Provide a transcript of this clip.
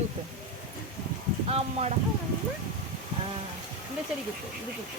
குத்து. ஆமாடா. இந்த செடி குத்து, இது குத்து.